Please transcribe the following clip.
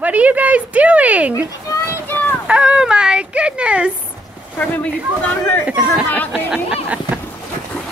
What are you guys doing? Oh my goodness! Carmen, will you pull down her hat, baby?